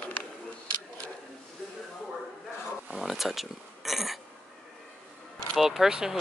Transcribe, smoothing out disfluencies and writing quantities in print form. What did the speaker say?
I want to touch him. For a person who